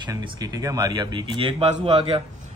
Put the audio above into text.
इसकी, ठीक है, मारिया बी की। ये एक बाजू आ गया।